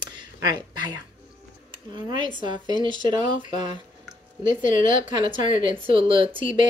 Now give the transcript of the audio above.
All right, bye y'all. All right, so I finished it off by lifting it up, kind of turn it into a little tea bag.